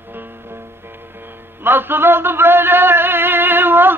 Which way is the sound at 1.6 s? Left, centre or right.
Right.